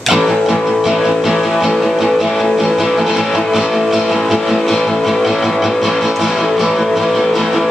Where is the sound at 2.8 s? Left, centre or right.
Centre.